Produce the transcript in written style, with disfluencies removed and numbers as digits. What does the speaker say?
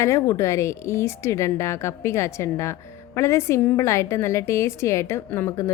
hello കൂട്ടുകാരെ, east ഇടണ്ട, കപ്പി കാച്ചണ്ട, വളരെ സിമ്പിളായിട്ട് നല്ല ടേസ്റ്റി ആയിട്ട് നമുക്കിന്നൊരു